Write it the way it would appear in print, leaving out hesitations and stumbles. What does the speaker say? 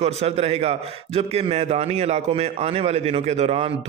और सर्द रहेगा, जबकि मैदानी इलाकों में आने वाले दिनों के दौरान।